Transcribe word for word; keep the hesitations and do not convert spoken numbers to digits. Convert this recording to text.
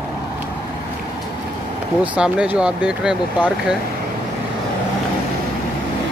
वो सामने जो आप देख रहे हैं वो पार्क है।